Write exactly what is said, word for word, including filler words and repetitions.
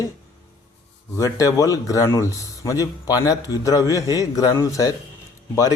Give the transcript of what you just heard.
Wettable granules म्हणजे पाण्यात विद्राव्य हे ग्रॅन्युल्स आहेत बारीक.